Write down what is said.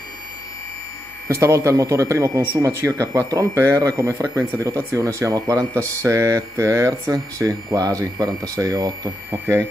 Questa volta il motore primo consuma circa 4 A, come frequenza di rotazione siamo a 47 Hz, sì, quasi, 46,8, ok?